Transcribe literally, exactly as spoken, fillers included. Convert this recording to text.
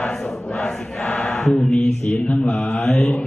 ผู้มีศีลทั้งหลาย